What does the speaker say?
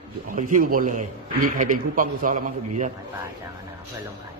อ๋ออยู่ที่อุบลเลย มีใครเป็นคู่ปล้ำคู่ซ้อมเราบ้างอยู่ที่นั่น ไม้ป่าจางนาเพื่อนลงไข่